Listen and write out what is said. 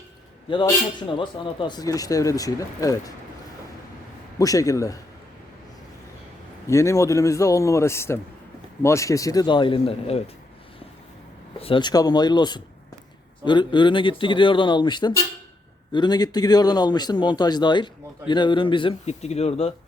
Ya da açma tuşuna bas. Anahtarsız giriş devre dışıydı. Evet. Bu şekilde. Yeni modülümüzde 10 numara sistem. Marş kesidi dahilinde. Evet. Selçuk abim, hayırlı olsun. Ürünü gitti gidiyordan almıştın. Ürünü gitti gidiyordan almıştın. Montaj dahil. Yine ürün bizim. Gitti gidiyor da.